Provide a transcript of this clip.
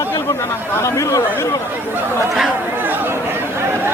మీరు కూడా.